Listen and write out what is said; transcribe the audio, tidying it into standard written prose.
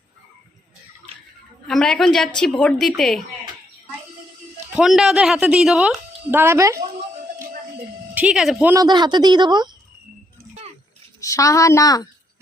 আমরা এখন যাচ্ছি ভোট দিতে। ফোনটা ওদের হাতে দিয়ে দেবো, দাঁড়াবে? ঠিক আছে, ফোন ওদের হাতে দিয়ে দেবো। সাহানা।